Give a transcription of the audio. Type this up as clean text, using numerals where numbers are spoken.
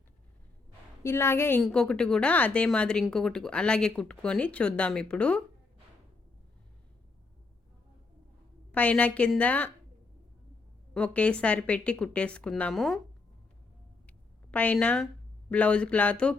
ఇలాగే ఇంకొకటి కూడా అదే మాదిరి ఇంకొకటి అలాగే కుట్టుకొని చూద్దాం. ఇప్పుడు పైన కింద ఒకేసారి పెట్టి కుట్టేసుకుందాము. పైన బ్లౌజ్ క్లాత్,